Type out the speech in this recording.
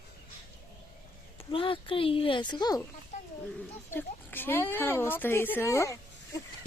পুরো একটা ই হয়ে আছে গো, সেই খারাপ অবস্থা হয়ে গেছে গো।